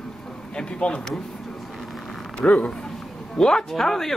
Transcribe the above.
And people on the roof. Roof? What? How do they get